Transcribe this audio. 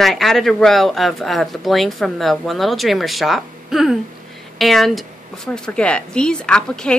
I added a row of the bling from the One Little Dreamer shop. And before I forget, these applique